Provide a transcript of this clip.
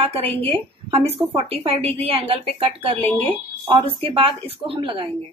क्या करेंगे, हम इसको 45 डिग्री एंगल पे कट कर लेंगे और उसके बाद इसको हम लगाएंगे।